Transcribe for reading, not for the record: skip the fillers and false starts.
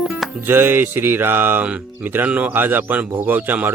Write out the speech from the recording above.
जय श्रीराम. मित्रांनो, आज आपण भोगावच्या.